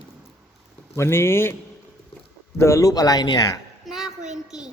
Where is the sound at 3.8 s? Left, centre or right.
Centre.